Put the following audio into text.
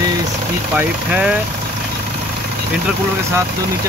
इसकी पाइप है इंटरकूलर के साथ जो नीचे।